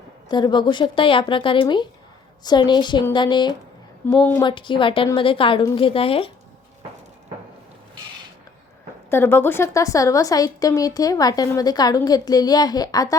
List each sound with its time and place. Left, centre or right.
0.3 s a woman's voice: centre
4.0 s a woman's voice: centre
4.4 s a woman's voice: left
9.0 s a woman's voice: centre